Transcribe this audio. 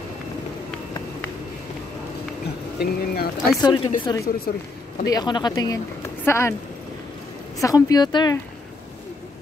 Tingin nga. Ay, sorry, sorry. Sorry, sorry. Hindi ako nakatingin. Saan? Sa computer.